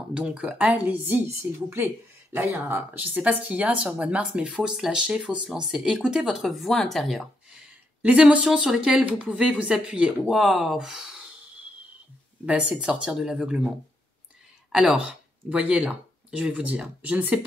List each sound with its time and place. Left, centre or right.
0.1 s speech: centre
1.5 s speech: right; by 6.3 s centre
6.3 s a woman's voice: centre
8.0 s speech: right
8.5 s speech: centre
10.2 s a woman's voice: centre
12.4 s speech: right
12.7 s speech: centre
14.9 s speech: right